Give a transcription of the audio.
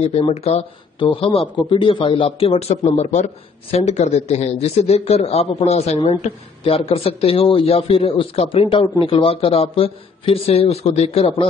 Payment का, तो हम आपको PDF file आपके व्हाट्सएप नंबर पर सेंड कर देते हैं, जिसे देखकर आप अपना असाइनमेंट तैयार कर सकते हो या फिर उसका प्रिंट आउट निकलवा कर आप फिर से उसको देखकर अपना।